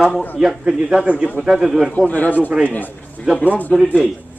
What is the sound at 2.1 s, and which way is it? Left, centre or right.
Speech, left.